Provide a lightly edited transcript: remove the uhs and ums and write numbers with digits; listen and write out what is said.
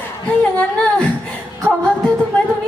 ถ้าอย่างนั้นน่ะ ขอพักใต้ต้นไม้ตรงนี้